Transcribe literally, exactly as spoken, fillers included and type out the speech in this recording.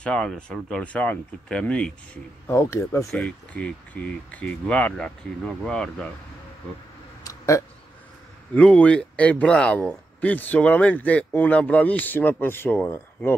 Alessandro, saluto Alessandro, tutti amici. Ah, ok, perfetto. Chi, chi, chi, chi guarda, chi non guarda. Eh, lui è bravo, Pizzo veramente una bravissima persona. Lo